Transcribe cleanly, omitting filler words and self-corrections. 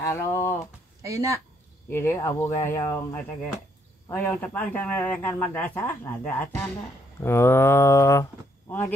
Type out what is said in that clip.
Halo. Ayeuna. Jadi abu ge hoyong eta ge. Hoyong tepang sareng rerencangan madrasah, nah da acan da. Oh. Mau.